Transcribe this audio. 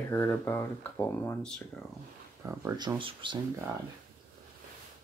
I heard about a couple of months ago about Original Super Saiyan God.